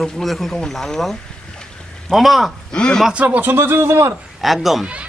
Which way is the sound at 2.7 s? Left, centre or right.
Centre.